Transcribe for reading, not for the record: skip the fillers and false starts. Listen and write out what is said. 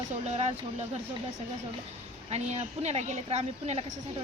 सोडलं, रान सोडलं, घर सोडलं, सगळं सोडलं आणि पुण्याला गेले. तर आम्ही पुण्याला कशासाठी?